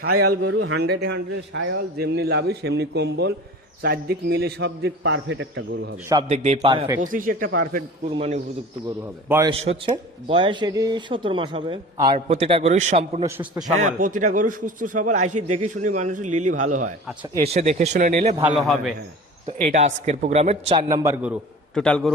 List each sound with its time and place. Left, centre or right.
0.3 s a man's voice: right
6.2 s speech: right
7.0 s a man's voice: right
8.1 s speech: right
9.3 s a man's voice: centre
9.6 s speech: right
13.2 s a man's voice: centre
13.7 s a man's voice: right
18.4 s a man's voice: centre
19.5 s speech: right
21.0 s a man's voice: centre
21.8 s a man's voice: centre